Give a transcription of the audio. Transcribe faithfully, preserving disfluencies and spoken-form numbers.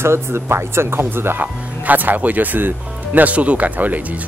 车子摆正控制的好，它才会就是那速度感才会累积出。